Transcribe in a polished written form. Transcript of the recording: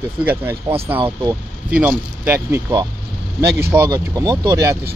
Függetlenül egy használható, finom technika. Meg is hallgatjuk a motorját, és